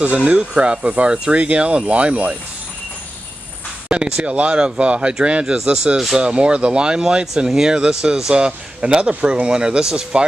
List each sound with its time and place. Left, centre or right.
0.2 s speech: right
3.9 s speech: right